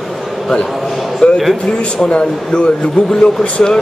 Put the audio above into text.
Voilà. De plus, on a le Google Local Search.